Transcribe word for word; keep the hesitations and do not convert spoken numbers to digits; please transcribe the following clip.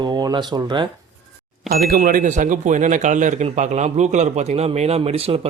ஒவ்வொன்றா சொல்கிறேன். அதுக்கு முன்னாடி இந்த சங்குப்பூ என்னென்ன கலரில் இருக்குன்னு பார்க்கலாம். ப்ளூ கலர் பார்த்தீங்கன்னா மெயினாக மெடிசனல்.